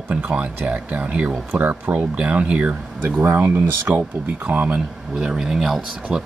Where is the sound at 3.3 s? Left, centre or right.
Right.